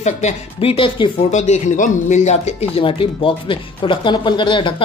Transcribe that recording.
सकते हैं BTS की फोटो देखने को मिल जाती है इस ज्योमेट्री बॉक्स में। तो ढक्कन ओपन कर दिया, ढक्कन।